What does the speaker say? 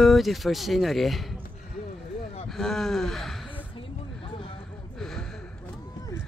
Beautiful scenery. 아.